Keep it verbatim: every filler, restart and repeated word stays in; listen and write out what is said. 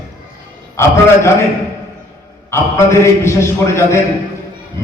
আপনারা জানেন, আপনাদের এই বিশেষ করে যাদের।